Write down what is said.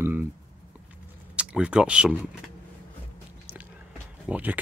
We've got some, what do you